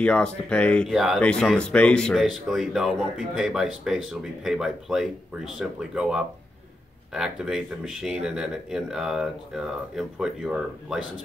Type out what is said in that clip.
Kiosk to pay based on the space? Or? Basically, no, it won't be pay by space. It'll be pay by plate, where you simply go up, activate the machine, and then input your license.